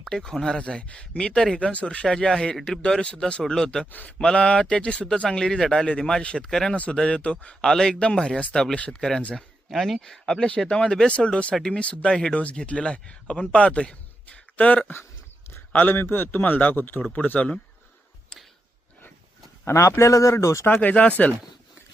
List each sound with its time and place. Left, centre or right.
0.2 s speech: centre
0.6 s speech: left
2.0 s speech: centre
6.7 s speech: left
9.0 s speech: centre
10.1 s speech: centre
15.7 s a man's voice: left
17.0 s a man's voice: left
19.6 s speech: left
20.8 s speech: left